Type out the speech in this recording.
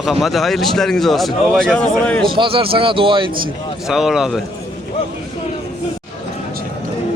Bakalım hadi hayırlı işleriniz olsun. Kolay gelsin. Bu pazar sana dua etsin. Sağ ol abi.